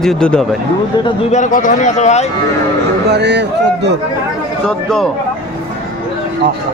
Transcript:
দুধ হবে? দুধ এটা দুইবারে কতখানি আছে ভাই? দুবারে 14। 14।